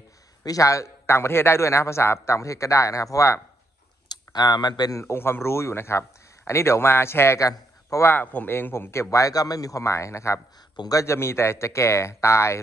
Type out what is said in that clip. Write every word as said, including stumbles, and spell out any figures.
วิชาต่างประเทศได้ด้วยนะ ภาษาต่างประเทศก็ได้นะครับ เพราะว่า อ่ามันเป็นองค์ความรู้อยู่นะครับ อันนี้เดี๋ยวมาแชร์กัน เพราะว่าผมเองผมเก็บไว้ก็ไม่มีความหมายนะครับ ผมก็จะมีแต่จะแก่ตาย